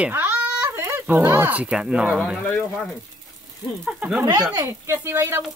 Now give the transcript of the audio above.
Ah, sí. Oh, chica, no, hombre. No le digo fácil. No, Rene, que se iba a ir a buscar.